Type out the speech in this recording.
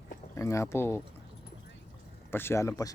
Ayan nga po, pasyalan.